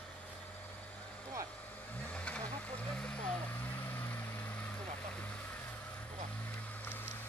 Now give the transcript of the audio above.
Kom maar. Pas op voor de linkerpalen. Kom maar, pak het. Kom maar.